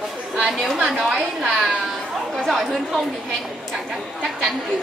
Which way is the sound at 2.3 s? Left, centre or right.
Centre.